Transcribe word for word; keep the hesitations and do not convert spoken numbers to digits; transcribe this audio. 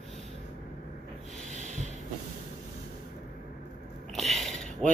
What?